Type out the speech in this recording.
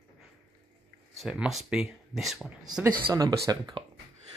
So it must be this one. So this is our number 7 cop.